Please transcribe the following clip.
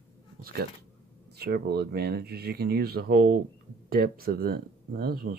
It's got several advantages. You can use the whole depth of the. This one's